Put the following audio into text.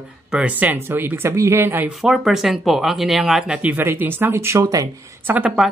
4%. So ibig sabihin ay 4% po ang iniangat na TV ratings ng It's Showtime sa katapat.